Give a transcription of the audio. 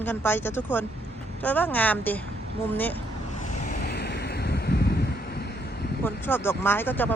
กันไปจ้ะทุกคนจอยว่างามดิมุมนี้ คนชอบดอกไม้ก็จะประ